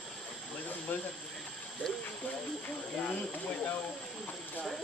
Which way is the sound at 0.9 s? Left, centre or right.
Left.